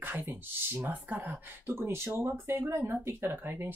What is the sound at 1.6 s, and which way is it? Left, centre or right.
Speech, right.